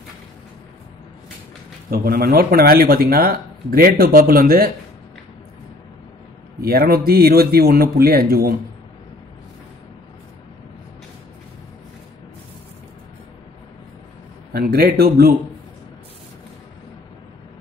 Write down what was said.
So இப்போ நம்ம note பண்ண வேல்யூ பார்த்தீங்கன்னா grey to purple வந்து 221.5 ohm. And grey to blue.